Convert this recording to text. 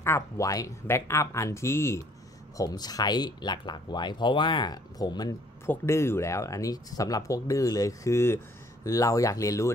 ไว้ backup อันที่ผมใช้หลักๆไว้ เพราะว่าผมมันพวกดื้ออยู่แล้ว อันนี้สำหรับพวกดื้อเลยคือเราอยากเรียนรู้